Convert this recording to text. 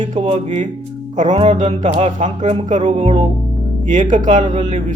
ಸಾಮೂಹಿಕವಾಗಿ ಕರೋನಾದಂತಹ ಸಾಂಕ್ರಾಮಿಕ ರೋಗಗಳು ಏಕಕಾಲದಲ್ಲಿ.